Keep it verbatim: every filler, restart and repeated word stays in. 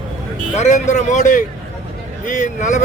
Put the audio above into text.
నరేంద్ర మోడీ ఈ నలభై.